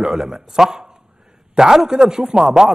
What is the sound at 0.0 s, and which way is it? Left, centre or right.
A man's voice, centre.